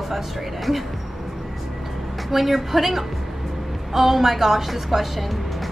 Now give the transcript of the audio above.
Frustrating. When you're putting, oh my gosh, this question.